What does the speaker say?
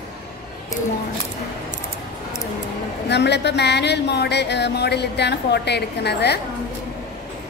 നമ്മളിപ്പോൾ manual മോഡിലിട്ടാണ് photo എടുക്കുന്നത്.